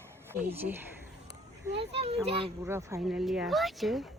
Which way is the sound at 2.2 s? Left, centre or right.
Right.